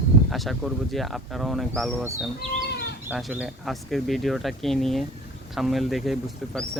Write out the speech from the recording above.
আশা করব যে আপনারা অনেক ভালো আছেন। আসলে আজকের ভিডিওটা কি নিয়ে থাম্বনেল দেখে বুঝতে পারছেন।